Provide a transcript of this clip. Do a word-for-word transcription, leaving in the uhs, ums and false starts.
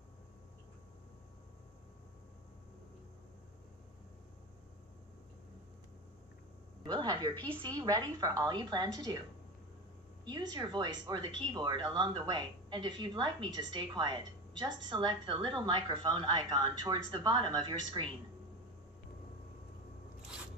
We'll have your P C ready for all you plan to do. Use your voice or the keyboard along the way, and if you'd like me to stay quiet, just select the little microphone icon towards the bottom of your screen.